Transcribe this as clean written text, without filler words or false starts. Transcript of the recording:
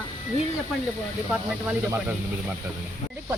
మీరు చెప్పండి, డిపార్ట్మెంట్ వాళ్ళు చెప్పండి. మీరు మాట్లాడండి.